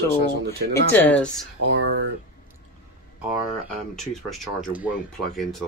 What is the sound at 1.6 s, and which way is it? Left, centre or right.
Speech, right.